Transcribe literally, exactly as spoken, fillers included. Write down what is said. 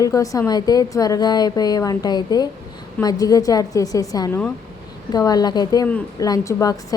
కోసం అయితే త్వరగా అయిపోయే వంట అయితే మజ్జిగ చారు చేసేసాను. ఇంకా వాళ్ళకైతే లంచ్ బాక్స్.